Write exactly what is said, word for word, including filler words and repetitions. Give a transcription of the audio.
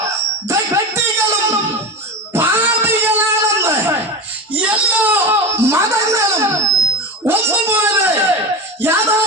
വ്യക്തികളും പാപികളാണെന്ന് എല്ലാ മതങ്ങളും ഒന്നുപോലെ. യാഥാ.